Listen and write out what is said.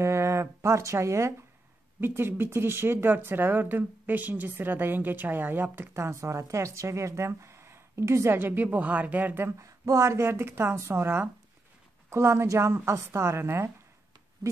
Parçayı bitirişi 4 sıra ördüm. 5. sırada yengeç ayağı yaptıktan sonra ters çevirdim. Güzelce bir buhar verdim. Buhar verdikten sonra kullanacağım astarını.